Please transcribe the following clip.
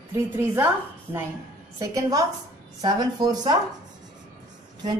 3 threes are 9. Second box, 7 fours are 20.